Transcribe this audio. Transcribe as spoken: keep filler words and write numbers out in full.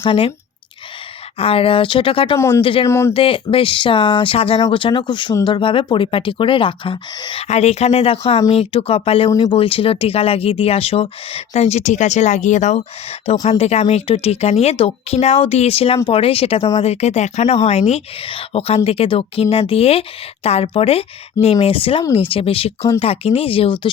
ওখানে। আর ছোটোখাটো মন্দিরের মধ্যে বেশ সাজানো গোছানো খুব সুন্দরভাবে পরিপাটি করে রাখা। আর এখানে দেখো আমি একটু কপালে, উনি বলছিল টিকা লাগিয়ে দিয়ে আসো, তাই আমি ঠিক আছে লাগিয়ে দাও। তো ওখান থেকে আমি একটু টিকা নিয়ে দক্ষিণাও দিয়েছিলাম পরে, সেটা তোমাদেরকে দেখানো হয়নি। ওখান থেকে দক্ষিণা দিয়ে তারপরে নেমে এসেছিলাম নিচে, বেশিক্ষণ থাকিনি যেহেতু।